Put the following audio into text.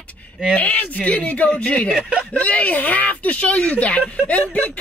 and skinny Gogeta. They have to show you that. And